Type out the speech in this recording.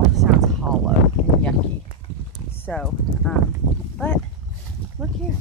Sounds hollow and yucky. So, but look here.